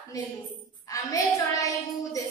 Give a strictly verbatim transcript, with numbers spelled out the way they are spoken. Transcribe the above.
ନେଲୁ। ଆମେ ଚଳାଇବୁ।